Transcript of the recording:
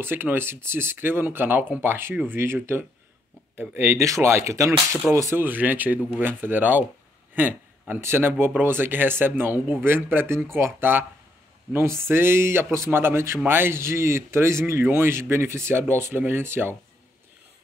Você que não é inscrito, se inscreva no canal, compartilhe o vídeo e deixa o like. Eu tenho notícia para você urgente aí do governo federal. A notícia não é boa para você que recebe, não. O governo pretende cortar, não sei, aproximadamente mais de 3 milhões de beneficiários do auxílio emergencial.